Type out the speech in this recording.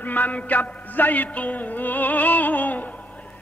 منكب زيتون.